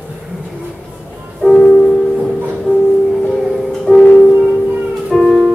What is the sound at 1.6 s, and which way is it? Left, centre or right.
Music, centre.